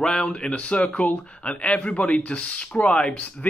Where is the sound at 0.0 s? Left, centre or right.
Centre.